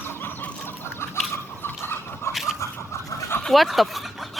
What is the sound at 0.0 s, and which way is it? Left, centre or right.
Chicken, left.